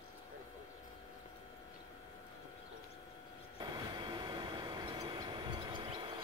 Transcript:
(no speech)